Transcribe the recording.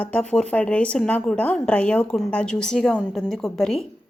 4-5 days ఉన్నా కూడా dry అవ్వకుండా జ్యూసీగా ఉంటుంది కొబ్బరి.